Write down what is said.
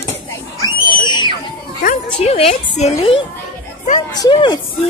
Don't chew it, silly. Don't chew it, silly.